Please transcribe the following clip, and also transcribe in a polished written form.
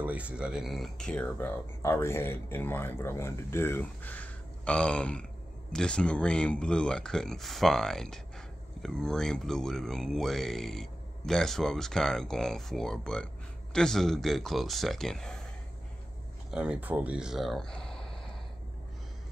Laces I didn't care about. I already had in mind what I wanted to do. This marine blue I couldn't find. The marine blue would have been way, that's what I was kind of going for, but this is a good close second. Let me pull these out.